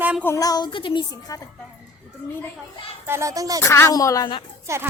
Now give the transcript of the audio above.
แรมของเราก็จะมีสินค้าต่างๆอยู่ตรงนี้นะครับ แต่เราต้องได้ ทางมรณะ ใช่ท